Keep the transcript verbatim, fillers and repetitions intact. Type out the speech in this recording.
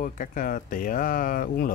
cắt tỉa uốn lượn.